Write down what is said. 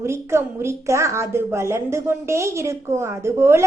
முறிக்க முறிக்க அது வளர்ந்து கொண்டே இருக்கும். அதுபோல.